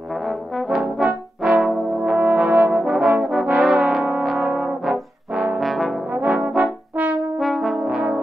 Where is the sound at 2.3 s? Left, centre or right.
Centre.